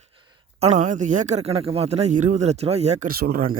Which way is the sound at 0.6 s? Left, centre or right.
Right.